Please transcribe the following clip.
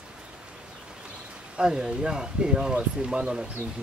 Ayaya, hawa si maana wanatuingilia.